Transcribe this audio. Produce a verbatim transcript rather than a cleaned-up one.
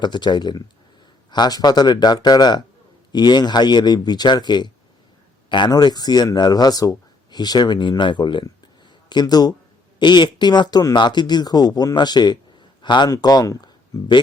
চাইলেন। হাসপাতালের ডাক্তাররা ইয়েং হাইয়ের এই বিচারকে অ্যানোরেক্সিয়া নার্ভাসও হিসেবে নির্ণয় করলেন। কিন্তু এই একটিমাত্র নাতিদীর্ঘ উপন্যাসে হান কং।